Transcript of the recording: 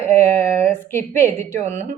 Skip ചെയ്തിട്ടോ ഒന്നും.